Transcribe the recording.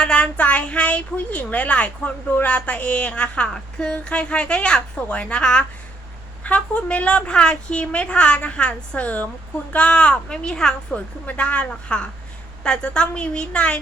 ดาลใจให้ผู้หญิงหลาย ๆ คนดูแลตัวเองอะค่ะ คือใครๆก็อยากสวยนะคะ ถ้าคุณไม่เริ่มทาครีมไม่ทานอาหารเสริม คุณก็ไม่มีทางสวยขึ้นมาได้หรอกค่ะ แต่จะต้องมีวินัย